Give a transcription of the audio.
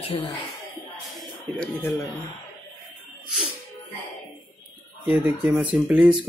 इधर इधर लगा, ये देखिए मैं सिंपली इसको।